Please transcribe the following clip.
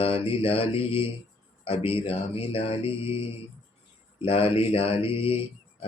லாலி லாலியே Abirami லாலியே, லாலி லாலியே.